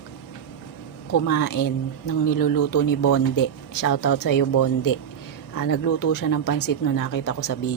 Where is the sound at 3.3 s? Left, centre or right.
Left.